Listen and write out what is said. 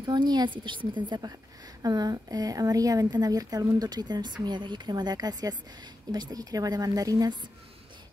Peonias i też w sumie ten zapach Amarilla Ventana Abierta al Mundo, czyli ten w sumie taki crema de acacias i właśnie taki crema de mandarinas.